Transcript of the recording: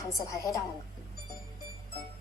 ทำเซอร์ไพรส์ให้ดอมอะ